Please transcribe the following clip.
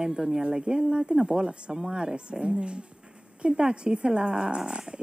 Έντονη αλλαγή, αλλά την απόλαυσα, μου άρεσε. Ναι. Και εντάξει, ήθελα.